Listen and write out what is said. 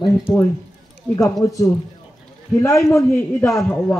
Ahipoi, igam u chu. Hilai mun hi idalhah uva.